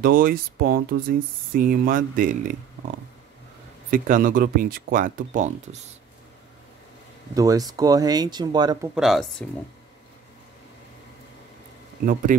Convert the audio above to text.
2 pontos em cima dele, ó. Ficando o grupinho de 4 pontos. 2 correntes, bora pro próximo. No